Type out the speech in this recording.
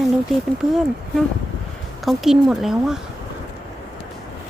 ดูดิเพื่อนๆเนาะ เขากินหมดแล้วอะ